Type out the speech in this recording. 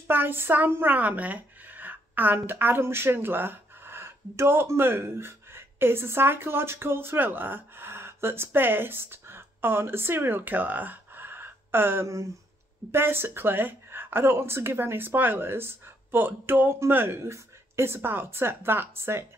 By Sam Raimi and Adam Schindler, Don't Move is a psychological thriller that's based on a serial killer. Basically, I don't want to give any spoilers, but Don't Move is about it, that's it.